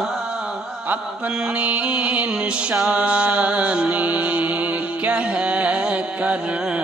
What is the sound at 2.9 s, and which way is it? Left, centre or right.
Mantra, right.